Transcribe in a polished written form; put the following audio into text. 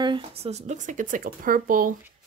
So it looks like it's like a purple.